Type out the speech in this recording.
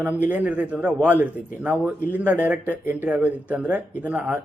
ನಮ್ಗೆ ಇಲ್ಲಿ ಏನಿರ್ತೈತಿ ಅಂದ್ರೆ ವಾಲ್ ಇರ್ತೈತಿ. ನಾವು ಇಲ್ಲಿಂದ ಡೈರೆಕ್ಟ್ ಎಂಟ್ರಿ ಆಗೋದಿತ್ತಂದ್ರೆ ಇದನ್ನ.